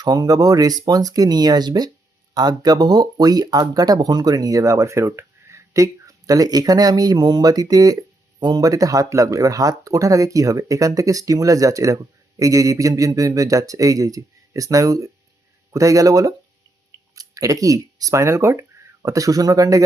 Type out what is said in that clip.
সংজ্ঞাবহ রেসপন্সকে নিয়ে আসবে, আজ্ঞাবহ ওই আজ্ঞাটা বহন করে নিয়ে যাবে আবার ফেরত। ঠিক? তাহলে এখানে আমি এই মোমবাতিতে মোমবাতিতে হাত লাগলো, এবার হাত ওঠার আগে কি হবে? এখান থেকে স্টিমুলাস যাচ্ছে, দেখো এই যে পিছন পিছন পিছন পিছন যাচ্ছে, এই যে স্নায়ু কোথায় গেল বলো? এটা কি স্পাইনাল কর্ড, অর্থাৎ সুষুম্নাকাণ্ডে।